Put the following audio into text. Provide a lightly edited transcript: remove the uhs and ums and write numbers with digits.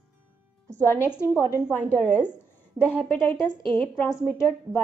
So our next important pointer is the hepatitis A transmitted by